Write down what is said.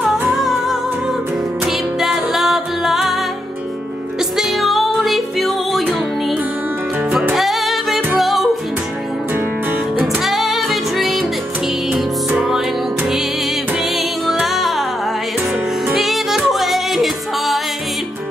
Keep that love alive. It's the only fuel you'll need for every broken dream and every dream that keeps on giving life. So even when it's hard,